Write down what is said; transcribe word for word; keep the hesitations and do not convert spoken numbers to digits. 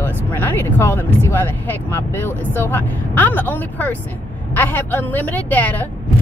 At Sprint. I need to call them and see why the heck my bill is so high. I'm the only person. I have unlimited data.